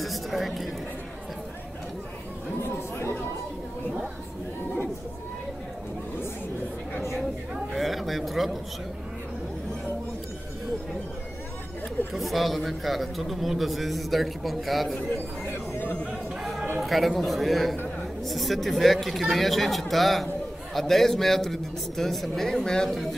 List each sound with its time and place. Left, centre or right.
0.0 s a sound: centre
2.6 s chatter: left
7.5 s a sound: centre
12.1 s a man's voice: centre
15.4 s speech: left
16.8 s a man's voice: centre